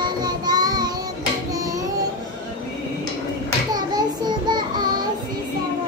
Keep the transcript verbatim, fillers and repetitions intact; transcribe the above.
तब शुभ आशीष.